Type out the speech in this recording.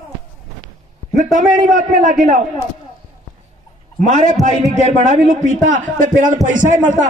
ને તમે એની વાત મેં લાગી લાવો. મારે ભાઈની ઘેર બનાવેલું પીતા તે પેલા પૈસા મળતા.